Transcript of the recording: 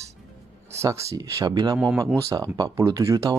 Saksi Syabila Muhammad Musa, 47 tahun.